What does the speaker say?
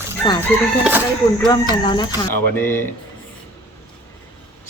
สาธุเพื่อนๆก็ได้บุญร่วมกันแล้วนะคะ วันนี้